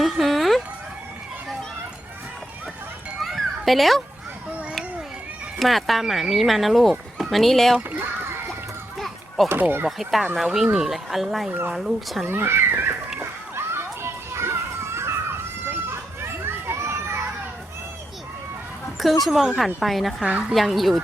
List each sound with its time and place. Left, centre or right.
0.0 s a sound: centre
3.2 s children playing: centre
5.5 s speech: centre
7.8 s a sound: right
9.6 s speech: right
10.0 s speech: centre
12.2 s speech: right
13.1 s children playing: right
15.6 s a sound: right
19.2 s speech: centre